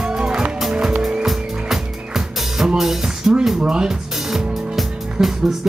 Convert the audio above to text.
On my extreme right is Mr.